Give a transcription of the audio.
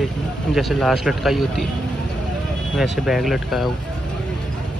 जैसे लाश लटकाई होती है वैसे बैग लटकाया हुआ।